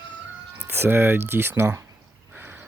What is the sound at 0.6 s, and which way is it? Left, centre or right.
Speech, right.